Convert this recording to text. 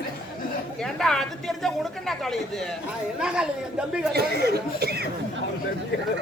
ஏண்டா அது தெரிஞ்சா உனக்கு என்ன கலை இது? என்ன காலேஜ்? என் தம்பி காலேஜ்.